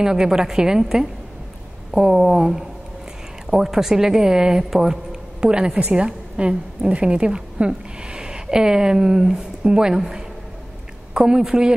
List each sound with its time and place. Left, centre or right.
0.0 s speech: centre
2.0 s speech: centre
5.4 s a woman's voice: right
11.1 s a woman's voice: right